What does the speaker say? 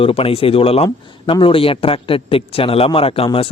விற்பனை செய்து கொள்ளலாம். நம்மளுடைய டிராக்டர் டெக் சேனலை மறக்காமல்.